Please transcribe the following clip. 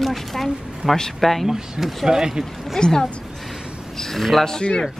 Marsepein. Marsepein. Marsepein. Wat is dat? Glazuur.